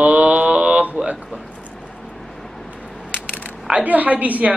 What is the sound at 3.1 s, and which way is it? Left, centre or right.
Mechanisms, left.